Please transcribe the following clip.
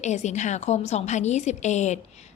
11 สิงหาคม 2021